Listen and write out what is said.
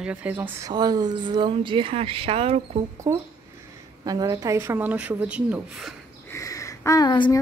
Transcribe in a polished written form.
Já fez um solzão de rachar o cuco. Agora tá aí formando chuva de novo. Ah, as minhas.